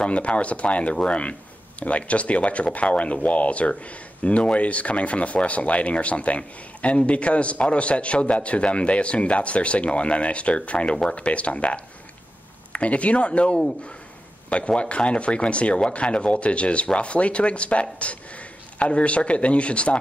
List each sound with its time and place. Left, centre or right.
0.0 s speech: left
14.8 s speech: left